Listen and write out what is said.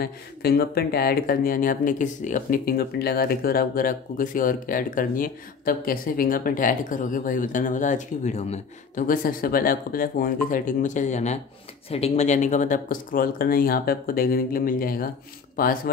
Fingerprint add करनी है, यानी आपने किसी अपनी फिंगरप्रिंट लगा रखी है और अगर आपको किसी और की ऐड करनी है तब कैसे फिंगरप्रिंट ऐड करोगे वही बताने वाला आज की वीडियो में। तो सबसे पहले आपको पता है फ़ोन की सेटिंग में चले जाना है। सेटिंग में जाने के बाद आपको स्क्रॉल करना है, यहाँ पे आपको देखने के लिए मिल जाएगा पासवर्ड।